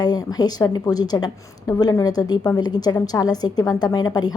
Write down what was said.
మహేశ్వరిని పూజించడం, నువ్వుల నూనెతో దీపం వెలిగించడం చాలా శక్తివంతమైన పరిహారం.